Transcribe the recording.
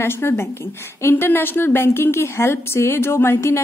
Banking. International banking की help से जो